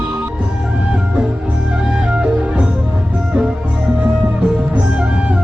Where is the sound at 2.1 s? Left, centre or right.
Right.